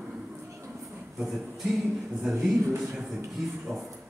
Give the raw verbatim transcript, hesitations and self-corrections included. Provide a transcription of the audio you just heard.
But the team, the leaders have the gift of.